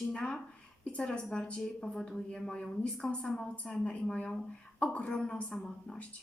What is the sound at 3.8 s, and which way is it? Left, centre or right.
A woman's voice, centre.